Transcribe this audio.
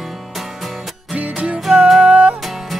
Did you run?